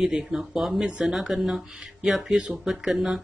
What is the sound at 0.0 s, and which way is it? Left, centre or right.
Speech, centre.